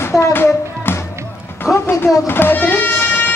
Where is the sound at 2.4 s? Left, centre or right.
Left.